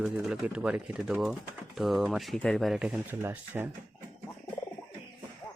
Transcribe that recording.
পাখিগুলোকে একটু পরে খেতে দেবো। তো আমার শিকারি পায়রাটা এখানে চলে আসছে।